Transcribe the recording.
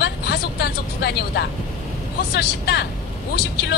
과속 단속 구간이오다. 헛설 식당 50km.